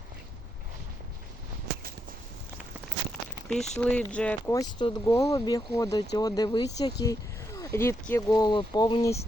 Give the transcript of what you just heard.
Пішли, Джек. Ось тут голубі ходять. О, дивись, який рідкий голуб, повністю.